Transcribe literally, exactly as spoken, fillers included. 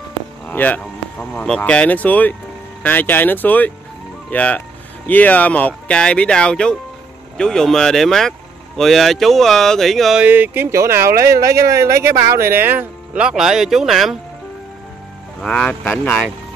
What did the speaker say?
À, Dạ. Một chai nước suối, hai chai nước suối. Dạ. Với một chai bí đao chú. Chú dùng để mát. Rồi chú nghỉ ngơi kiếm chỗ nào lấy lấy cái lấy cái bao này nè, lót lại rồi chú nằm. À, tỉnh này.